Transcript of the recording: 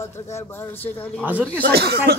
पत्रकार भएर हजुरकै।